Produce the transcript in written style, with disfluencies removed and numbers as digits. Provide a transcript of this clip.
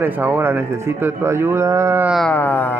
Ahora necesito de tu ayuda.